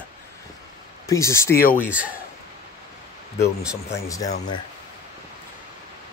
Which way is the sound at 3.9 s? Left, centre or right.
Centre.